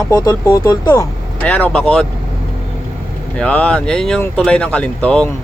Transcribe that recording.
Putol-putol to. Ayan o, bakod. Ayan, yan yung tulay ng Kalentong.